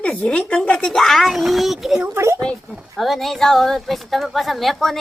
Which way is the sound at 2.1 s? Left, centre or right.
Right.